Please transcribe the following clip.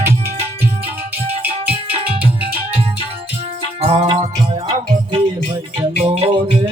આ કાયામાંથી હંસલો રે.